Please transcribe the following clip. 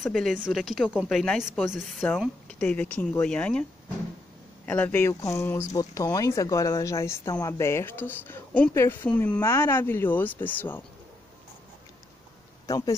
Essa belezura aqui que eu comprei na exposição que teve aqui em Goiânia. Ela veio com os botões, agora elas já estão abertos. Um perfume maravilhoso, pessoal. Então,